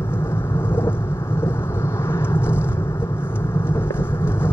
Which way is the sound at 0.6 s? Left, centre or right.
Left.